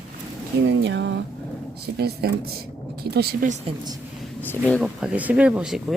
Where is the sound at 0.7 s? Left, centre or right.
Right.